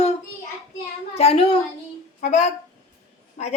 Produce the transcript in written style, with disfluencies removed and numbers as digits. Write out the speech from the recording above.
चानू, हा बघ. माझ्या.